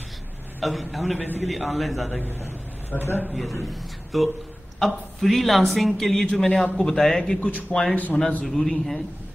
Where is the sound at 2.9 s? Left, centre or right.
Left.